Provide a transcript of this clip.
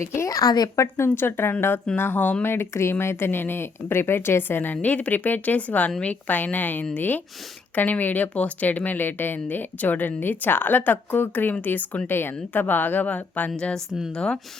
అది ఎప్పటి నుంచో ట్రెండ్ అవుతున్న home made cream అయితే నేను ప్రిపేర్ చేశానండి. ఇది ప్రిపేర్ చేసి 1 వీక్ పైనే అయింది. కానీ వీడియో పోస్ట్ చేయడమే లేట్ అయింది. చూడండి, చాలా తక్కువ క్రీమ్ తీసుకుంటే ఎంత బాగా పనిచేస్తుందో.